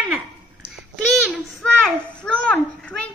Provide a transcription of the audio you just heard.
Clean, fur, flown,